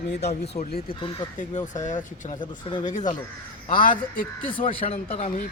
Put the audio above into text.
मी दहावी सोडली, तिथून प्रत्येक व्यवसाय शिक्षणाच्या दृष्टीने वेगळे झालो. आज 31 वर्षानंतर आम्ही.